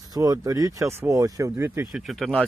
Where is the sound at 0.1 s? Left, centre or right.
Right.